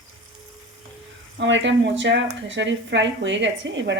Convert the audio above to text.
আমার এটা মোচা খেসারি ফ্রাই হয়ে গেছে। এবার